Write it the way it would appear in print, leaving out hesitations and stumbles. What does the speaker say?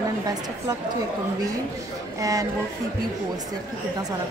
And best of luck to Ekamveer, and we'll keep you posted کہ کداں سارا۔